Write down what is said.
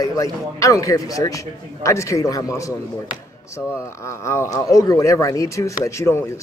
Like I don't care if you search. I just care you don't have monsters on the board. So I'll ogre whatever I need to so that you don't.